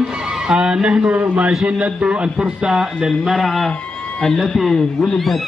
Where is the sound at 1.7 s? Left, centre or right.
Right.